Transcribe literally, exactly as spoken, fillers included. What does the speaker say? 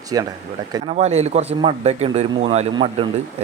ചെയ്യണ്ടേ. ഇവിടെയൊക്കെ അങ്ങനെ വലയിൽ കുറച്ച് മഡൊക്കെ ഉണ്ട്, ഒരു മൂന്നാല് മഡുണ്ട്.